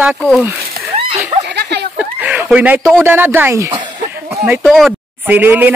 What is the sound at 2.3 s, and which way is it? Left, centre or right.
Speech, right.